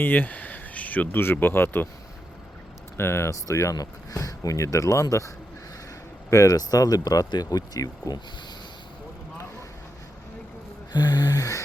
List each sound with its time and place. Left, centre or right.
0.0 s a sound: left
1.2 s speech: left
3.0 s speech: left
3.4 s speech: left
3.8 s speech: left
6.3 s speech: left
11.3 s music: left